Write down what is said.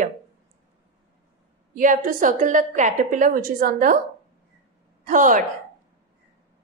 You have to circle the caterpillar which is on the third.